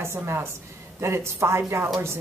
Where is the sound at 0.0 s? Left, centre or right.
Right.